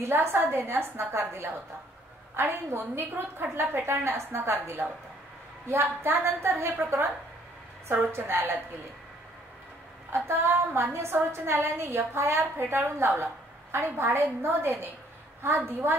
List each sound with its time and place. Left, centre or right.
0.0 s a woman's voice: right
8.1 s a woman's voice: right
10.1 s a woman's voice: right